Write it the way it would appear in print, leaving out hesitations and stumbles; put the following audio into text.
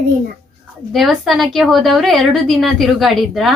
ದೇವಸ್ಥಾನಕ್ಕೆ ಹೋದವರು 2 ದಿನ ತಿರುಗಾಡಿದ್ರ?